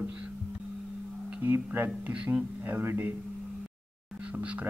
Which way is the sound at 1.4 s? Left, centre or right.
Right.